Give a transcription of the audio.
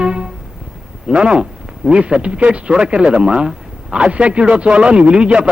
No, నీ certificates చూడక్కర్లేదమ్మా. Asia క్రీడోత్సవాల్లో నీ విలువిద్యా.